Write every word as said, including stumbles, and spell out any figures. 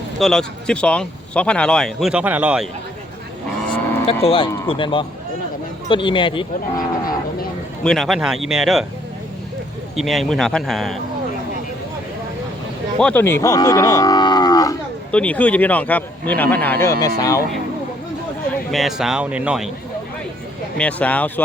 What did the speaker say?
ตัวเราสิบสองสองพันห้าร้อยหมื่นสองพันห้าร้อย จักตัวไอ้คุณแม่นบ่ ต้นอีแม่ที่ หมื่นห้าพันห้าอีแม่เด้อ อีแม่หมื่นห้าพันห้า เพราะตัวนี้พ่อคือจะเนาะ ตัวนี้คือจะพี่น้องครับหมื่นห้าพันห้าเด้อแม่สาว แม่สาวน้อยๆแม่สาวส